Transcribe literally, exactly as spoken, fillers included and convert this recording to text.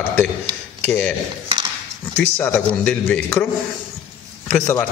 Parte che è fissata con del velcro, questa parte.